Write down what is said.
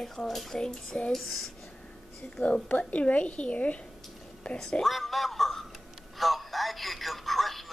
Call thing says, there's a little button right here. Press it. Remember, the magic of Christmas.